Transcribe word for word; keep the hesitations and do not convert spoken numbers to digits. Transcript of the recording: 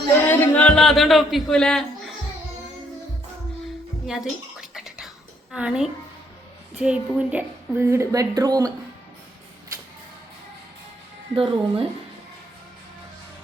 നിങ്ങളുള്ള അതുകൊണ്ട് ഒപ്പിക്കൂല. ഞാൻ അത് കുടിക്കട്ടെ. ആണ് ജയ്പൂവിന്റെ വീട്, ബെഡ്റൂം. ഇത് റൂമ്.